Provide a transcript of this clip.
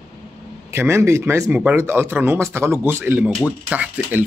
كمان بيتميز مبرد الترا ان هم استغلوا الجزء اللي موجود تحت.